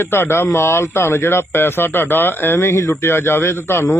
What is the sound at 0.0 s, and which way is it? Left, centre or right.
Speech, left.